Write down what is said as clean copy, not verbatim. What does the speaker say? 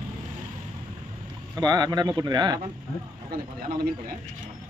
ஆமா, அரை மணி நேரமாக போட்டுருக்கா? உட்காந்து. மீன் போடு.